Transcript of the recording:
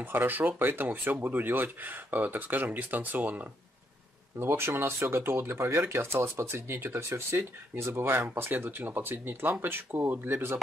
Хорошо, поэтому все буду делать, так скажем, дистанционно. Ну, в общем, у нас все готово для проверки. Осталось подсоединить это все в сеть. Не забываем последовательно подсоединить лампочку для безопасности.